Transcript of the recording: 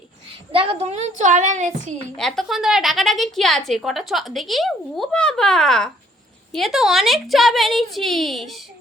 দেখো, তুমি চপ এনেছি। এতক্ষণ ধরে ডাকাডাকি কি আছে? কটা চপ দেখি। ও বাবা, এ তো অনেক চপ এনেছিস।